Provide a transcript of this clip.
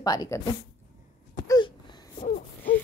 पारी कर दे।